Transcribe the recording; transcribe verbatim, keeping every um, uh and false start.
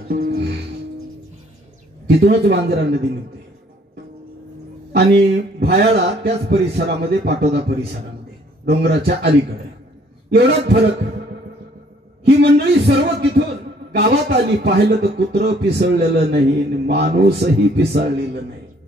तिथूनच मांजरा नदी निघते आणि भायाळा त्याच परिसरामध्ये, पाटोदा परिसरामध्ये, डोंगराच्या अलीकडे. एवढाच फरक. ही मंडळी सर्व तिथून गावात आली, पाहिलं तर कुत्रं पिसळलेलं नाही, माणूसही पिसळलेलं नाही.